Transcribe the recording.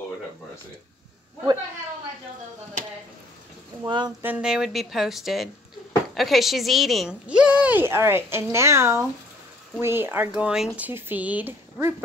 Lord have mercy. What if I had all my dildos on the bed? Well, then they would be posted. Okay, she's eating. Yay! All right, and now we are going to feed Rupert.